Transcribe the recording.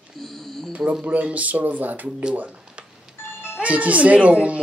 Problem solver atudde wano, kyekiseera.